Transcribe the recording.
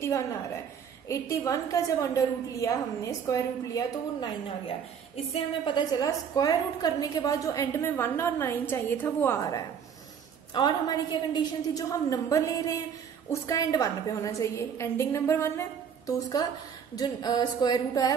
81 आ रहा है। 81 का जब अंडर रूट लिया हमने, स्क्वायर रूट लिया, तो वो 9 आ गया। इससे हमें पता चला स्क्वायर रूट करने के बाद जो एंड में 1 और 9 चाहिए था वो आ रहा है। और हमारी क्या कंडीशन थी, जो हम नंबर ले रहे हैं उसका एंड 1 पे होना चाहिए, एंडिंग नंबर 1 है तो उसका जो स्क्वायर रूट आया।